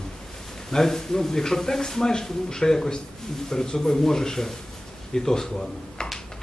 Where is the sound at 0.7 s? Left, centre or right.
Centre.